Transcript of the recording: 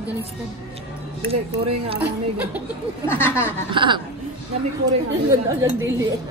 Dili, kore nga ang amiga. Nami kore nga amiga. Dili.